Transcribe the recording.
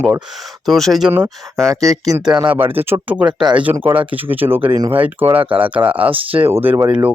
তো সেই জন্য কেক কিনতে আনা, বাড়িতে ছোট্ট করে একটা আয়োজন করা, কিছু কিছু লোকের ইনভাইট করা, কারা কারা আসছে, ওদের বাড়ির লোক।